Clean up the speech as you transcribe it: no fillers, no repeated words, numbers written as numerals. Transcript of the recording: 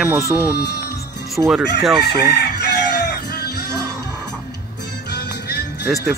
Tenemos un sweater Kelso. Este